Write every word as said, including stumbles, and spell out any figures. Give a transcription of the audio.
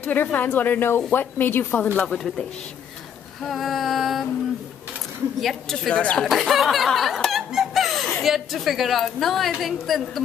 Twitter fans want to know what made you fall in love with Riteish. Um, yet to figure out. Yet to figure out. No, I think that the